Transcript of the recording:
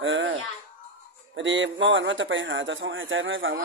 เออ พอดีเมื่อวานว่าจะไปหาจะท่องให้ใจท่องให้ฟัง